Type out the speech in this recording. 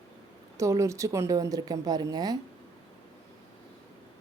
தோல் உரித்து கொண்டு வந்திருக்கேன் பாருங்கள்.